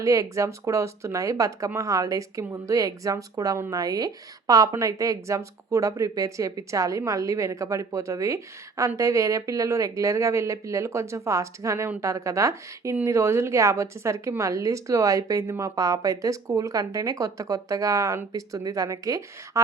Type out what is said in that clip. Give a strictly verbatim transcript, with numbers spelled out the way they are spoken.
మళ్ళీ ఎగ్జామ్స్ కూడా వస్తున్నాయి. బతుకమ్మ హాలిడేస్కి ముందు ఎగ్జామ్స్ కూడా ఉన్నాయి. పాపనైతే ఎగ్జామ్స్ కూడా ప్రిపేర్ చేపించాలి. మళ్ళీ వెనుకబడిపోతుంది. అంటే వేరే పిల్లలు, రెగ్యులర్గా వెళ్ళే పిల్లలు కొంచెం ఫాస్ట్గానే ఉంటారు కదా. ఇన్ని రోజులు గ్యాప్ వచ్చేసరికి మళ్ళీ స్లో అయిపోయింది మా పాప అయితే. స్కూల్ కంటేనే కొత్త కొత్తగా అనిపిస్తుంది తనకి.